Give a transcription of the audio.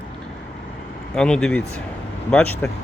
А ну дивіться, бачите?